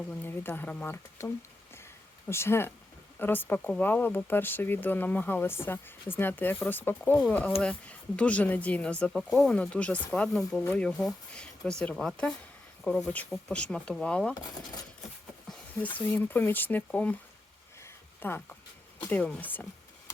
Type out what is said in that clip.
Від Агромаркету. Вже розпакувала, бо перше відео намагалася зняти, як розпаковую, але дуже надійно запаковано, дуже складно було його розірвати. Коробочку пошматувала зі своїм помічником. Так, дивимося.